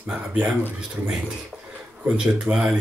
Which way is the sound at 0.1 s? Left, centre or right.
Centre.